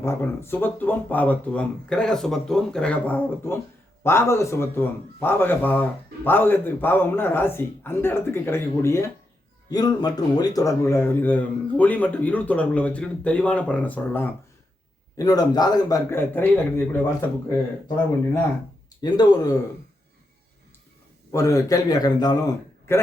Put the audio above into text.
பார்க்கணும். சுபத்துவம் பாவத்துவம், கிரக சுபத்துவம் கிரக பாவத்துவம், பாவக சுபத்துவம், பாவகத்துக்கு பாவம்னா ராசி, அந்த இடத்துக்கு கிடைக்கக்கூடிய இருள் மற்றும் ஒளி தொடர்புகளை, ஒளி மற்றும் இருள் தொடர்புகளை வச்சுக்கிட்டு தெளிவான பலனை சொல்லலாம். என்னோட ஜாதகம் பார்க்க திரையில் கிடைக்கக்கூடிய வாட்ஸ்அப்புக்கு தொடர்பு பண்ணினா எந்த ஒரு கேள்வியாக இருந்தாலும்.